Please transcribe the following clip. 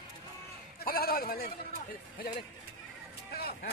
হবে হবে হবে, হয়ে যাবে।